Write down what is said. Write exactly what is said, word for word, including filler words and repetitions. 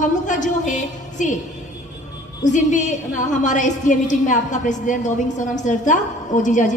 हम लोग का जो है सी उस दिन भी हमारा S T A meeting में आपका प्रेसिडेंट दोबिंग सोनम सर था और जीजा जी।